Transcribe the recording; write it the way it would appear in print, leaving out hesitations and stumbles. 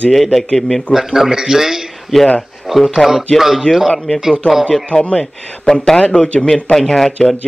ដែលគេមានគ្រោះធម្មជាតិ យ៉ាគ្រោះធម្មជាតិ ដែលយើងអត់មានគ្រោះធម្មជាតិធំទេ ប៉ុន្តែដូចជាមានបញ្ហាច្រើន។